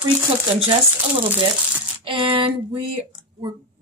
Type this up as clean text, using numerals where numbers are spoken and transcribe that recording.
Pre-cook them just a little bit, and we were